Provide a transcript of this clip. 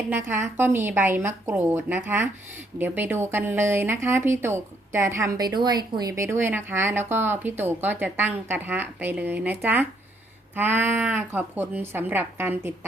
นะคะ ก็มีใบมะกรูดนะคะ เดี๋ยวไปดูกันเลยนะคะ พี่ตู่จะทำไปด้วยคุยไปด้วยนะคะ แล้วก็พี่ตู่ก็จะตั้งกระทะไปเลยนะจ๊ะ ค่ะ ขอบคุณสำหรับการติดตาม